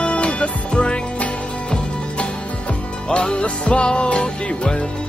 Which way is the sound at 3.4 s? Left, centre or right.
Left.